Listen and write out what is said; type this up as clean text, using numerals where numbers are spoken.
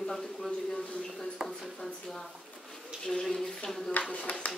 W artykule 9, że to jest konsekwencja, że jeżeli nie chcemy dookreślać.